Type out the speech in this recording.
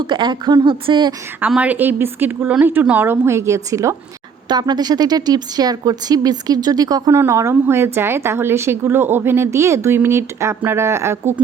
এখন হচ্ছে আমার এই বিস্কিটগুলো না একটু নরম হয়ে গিয়েছিল। তো আপনাদের সাথে একটা টিপস শেয়ার করছি, বিস্কিট যদি কখনো নরম হয়ে যায় তাহলে সেগুলো ওভেনে দিয়ে 2 মিনিট আপনারা কুক।